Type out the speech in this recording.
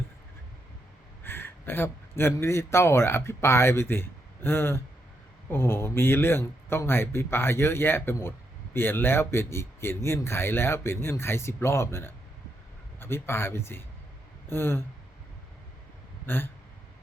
นะครับ เงินดิจิตอลอภิปรายไปสิ เออ โอ้โห มีเรื่องต้องให้อภิปรายเยอะแยะไปหมด เปลี่ยนแล้วเปลี่ยนอีก เปลี่ยนเงื่อนไขแล้วเปลี่ยนเงื่อนไข10 รอบนั่นนะ อภิปรายไปสิ เออ นะ